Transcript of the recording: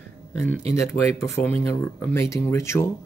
and in that way performing a mating ritual.